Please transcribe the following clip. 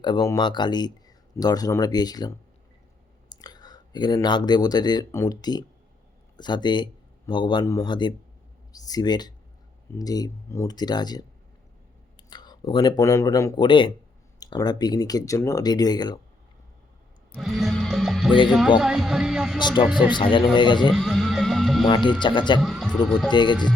এবং মা কালী দর্শন আমরা পেয়েছিলাম। এখানে নাগ দেবতাদের মূর্তি, সাথে ভগবান মহাদেব শিবের যেই মূর্তিটা আছে, ওখানে প্রণাম টনাম করে আমরা পিকনিকের জন্য রেডি হয়ে গেলাম। বোঝা গেছে বক্স টক্স সব সাজানো হয়ে গেছে, মাঠে চাকাচাক পুরো ভর্তি হয়ে গেছে।